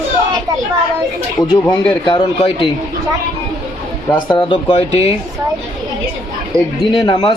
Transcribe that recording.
উজু ভঙ্গের কারণ কয়টি? রাস্তার আদব কয়টি? একদিনে নামাজ।